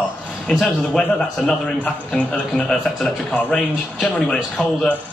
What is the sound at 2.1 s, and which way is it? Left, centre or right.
Speech, left.